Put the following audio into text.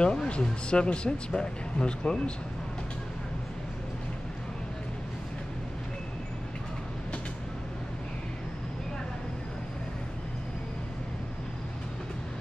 $7 back in those clothes.